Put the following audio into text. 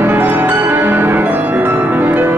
(no speech)